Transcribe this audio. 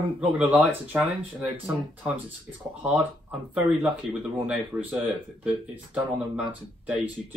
I'm not going to lie, it's a challenge, and sometimes it's quite hard. I'm very lucky with the Royal Naval Reserve that it's done on the amount of days you do.